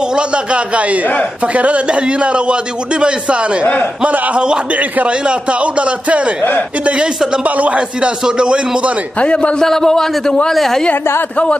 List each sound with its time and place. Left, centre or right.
0.1 s a man's voice: right
7.4 s a man's voice: right
8.3 s a man's voice: right
9.2 s a man's voice: left
9.6 s a man's voice: centre